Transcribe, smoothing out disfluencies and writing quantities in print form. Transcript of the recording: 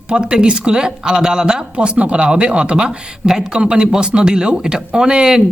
প্রত্যেক স্কুলে আলাদা আলাদা প্রশ্ন করা হবে, অথবা গাইড কোম্পানি প্রশ্ন দিলেও এটা অনেক।